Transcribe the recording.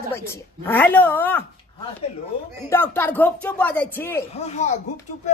बजबै छी। हेलो। हाँ हेलो, डॉक्टर घुपचुप बजै छी? हाँ हाँ, घुपचुपे।